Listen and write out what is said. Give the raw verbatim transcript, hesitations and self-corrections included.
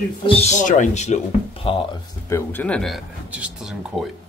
A strange little part of the building, isn't it? It just doesn't quite